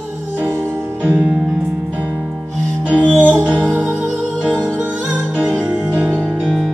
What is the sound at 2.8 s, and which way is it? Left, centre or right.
Music, centre.